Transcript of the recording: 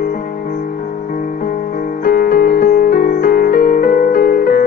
(no speech)